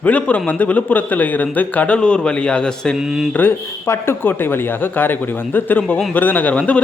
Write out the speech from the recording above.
விழுப்புரம் வந்து விழுப்புரத்தில் இருந்து கடலூர் வழியாக சென்று பட்டுக்கோட்டை வழியாக காரைக்குடி வந்து திரும்பவும் விருதுநகர் வந்து.